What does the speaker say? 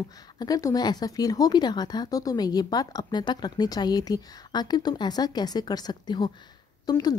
अगर तुम्हें ऐसा फील हो भी रहा था तो तुम्हें ये बात अपने तक रखनी चाहिए थी। आखिर तुम ऐसा कैसे कर सकते हो? तुम तो।